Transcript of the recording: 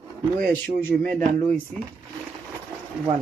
L'eau est chaude, je mets dans l'eau ici. Voilà.